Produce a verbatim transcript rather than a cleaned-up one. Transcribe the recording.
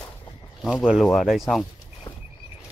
Nó vừa lùa ở đây xong.